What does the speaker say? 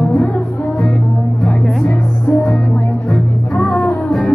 Okay.